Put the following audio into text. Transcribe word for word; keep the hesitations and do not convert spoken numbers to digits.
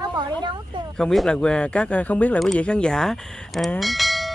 Không biết là các không biết là quý vị khán giả à,